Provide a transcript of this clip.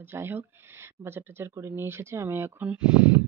যাই হোক, বাজার টাজার করে নিয়ে এসেছে। আমি এখন।